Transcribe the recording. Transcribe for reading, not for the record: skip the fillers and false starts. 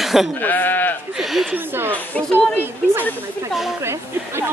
So, well, we went when I was pregnant with Griff.